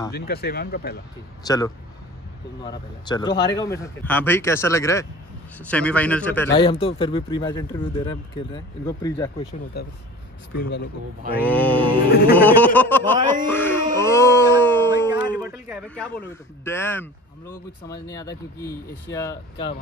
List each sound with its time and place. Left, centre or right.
0.1 s speech: left
1.4 s speech: centre
9.8 s speech: left
11.4 s speech: centre
12.1 s speech: left
12.4 s speech: centre
13.5 s a sound: centre
15.1 s speech: centre